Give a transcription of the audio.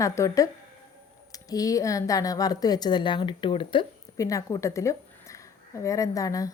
അതിനകത്തോട്ട് ഈ എന്താണ് വറുത്ത് വെച്ചതെല്ലാം കൂടി ഇട്ട് കൊടുത്ത് പിന്നെ ആ കൂട്ടത്തിൽ വേറെ എന്താണ്?